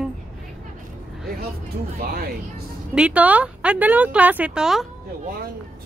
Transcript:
They have two vines. Dito? Ah, dalawang klase to? Yeah, one,